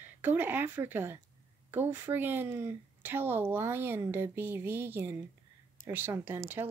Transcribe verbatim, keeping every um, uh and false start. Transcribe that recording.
Go to Africa. Go friggin' tell a lion to be vegan or something. Tell